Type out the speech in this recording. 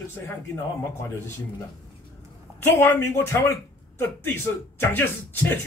细汉囡仔我毋捌看著这新闻啦。中华民国台湾的地是蒋介石窃取。